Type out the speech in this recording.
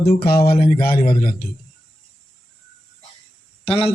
కావాలని గాలి వదలద్దు. తన.